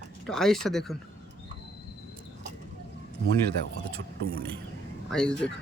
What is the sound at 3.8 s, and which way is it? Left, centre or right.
Speech, right.